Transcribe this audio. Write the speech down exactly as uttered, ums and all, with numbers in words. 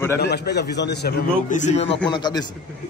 Não, mas pega a visão desse chapéu, esse mesmo pôr na cabeça.